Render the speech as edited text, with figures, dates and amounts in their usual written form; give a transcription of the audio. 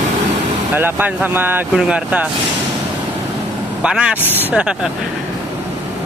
Balapan sama Gunung Harta. Panas.